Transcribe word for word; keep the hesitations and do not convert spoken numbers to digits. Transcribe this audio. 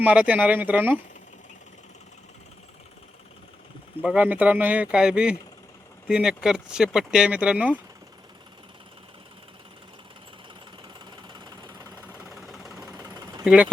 मारत येणार आहे मित्रांनो. बघा मित्रांनो, हे काय बी तीन एकरचे पट्टी आहे मित्रांनो. इकडे.